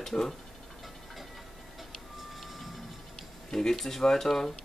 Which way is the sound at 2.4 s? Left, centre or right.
Centre.